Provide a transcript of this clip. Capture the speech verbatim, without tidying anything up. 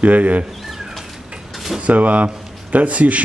Yeah, yeah. So uh, that's the.